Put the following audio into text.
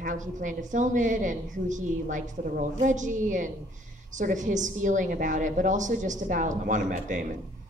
How he planned to film it and who he liked for the role of Reggie and sort of his feeling about it, but also just about... I wanted Matt Damon.